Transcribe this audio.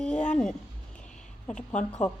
อนๆ รัตพรขอ